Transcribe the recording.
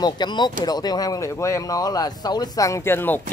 1.1 thì độ tiêu hao nguyên liệu của em nó là 6 lít xăng trên.